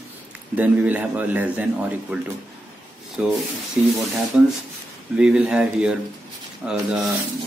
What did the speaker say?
Then we will have a less than or equal to. So see what happens. We will have here the